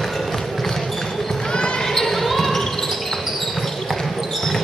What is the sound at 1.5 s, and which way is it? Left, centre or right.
Basketball bounce, left.